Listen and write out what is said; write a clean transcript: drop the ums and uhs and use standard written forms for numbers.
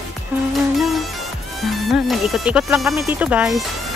Nag-ikot-ikot lang kami dito, guys.